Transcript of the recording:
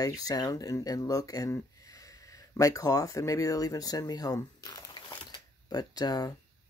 I sound and look and my cough, and maybe they'll even send me home. But